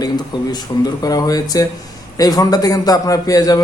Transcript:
কিন্তু খুবই সুন্দর করা হয়েছে। এই ফোনটাতে কিন্তু আপনারা পেয়ে যাবেন।